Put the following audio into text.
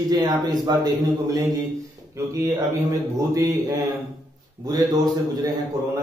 चीजें यहाँ पे इस बार देखने को मिलेंगी, क्योंकि अभी हम एक बहुत ही बुरे दौर से गुजरे हैं कोरोना।